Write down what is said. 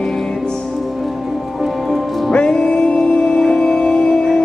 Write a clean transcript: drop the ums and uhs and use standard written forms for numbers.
Rain.